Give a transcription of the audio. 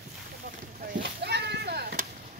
Давай, Вячеслав!